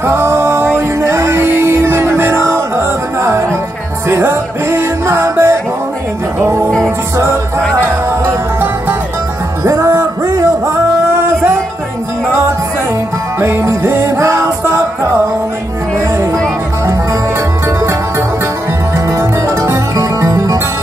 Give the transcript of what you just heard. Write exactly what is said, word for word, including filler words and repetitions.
Call your name in the middle of the night. Sit up in my bed wanting to hold you so tight. Then I realize that things are not the same. Maybe then I'll stop calling your name.